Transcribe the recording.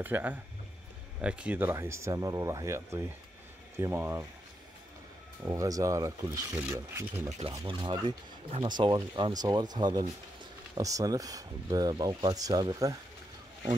مرتفعة، أكيد راح يستمر وراح يعطي ثمار وغزارة كلش كبيرة. مثل ما تلاحظون هذه أنا صورت هذا الصنف بأوقات سابقة.